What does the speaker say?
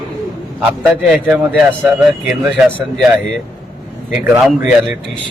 आत्ताच्या ह्याच्यामध्ये असणारं केंद्र शासन जे आहे हे ग्राउंड रियालिटीशी.